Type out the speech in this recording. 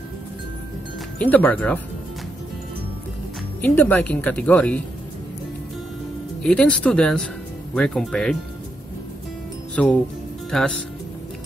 In the bar graph, in the biking category, 18 students were compared. So, thus,